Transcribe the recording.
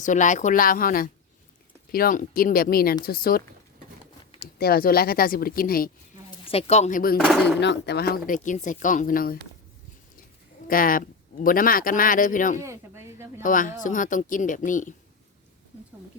ส่วนหลายคนลาวเฮานะ พี่น้องกินแบบนี้นั่นสดๆ แต่ว่าส่วนหลายเขาเจ้าสิบ่ได้กินให้ ใส่กล้องให้เบิ่งซื่อๆพี่น้องแต่ว่าเฮาก็ได้กินใส่กล้องพี่น้องเอ้ย กะบ่ได้มากันมาเด้อพี่น้อง เพราะว่าซุมเฮาต้องกินแบบนี้